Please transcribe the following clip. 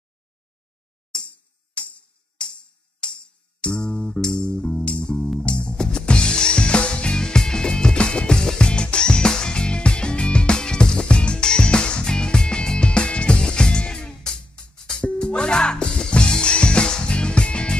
Wala!